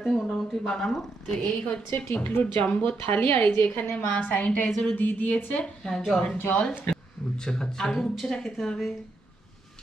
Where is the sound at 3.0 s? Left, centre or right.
Left.